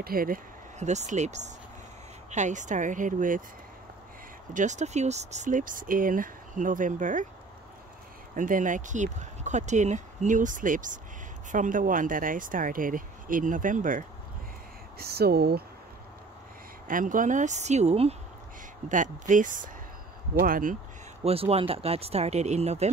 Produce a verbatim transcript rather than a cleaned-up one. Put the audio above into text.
The slips. I started with just a few slips in November, and then I keep cutting new slips from the one that I started in November. So I'm gonna assume that this one was one that got started in November.